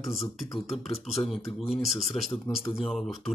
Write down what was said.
За титлата през последните години се срещат на стадиона в Турин.